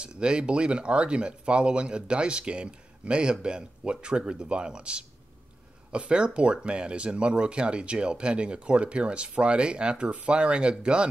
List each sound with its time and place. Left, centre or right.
0.0 s speech: right